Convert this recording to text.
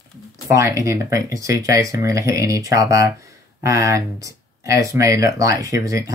fighting in the book. You could see Jason really hitting each other, and Esme looked like she was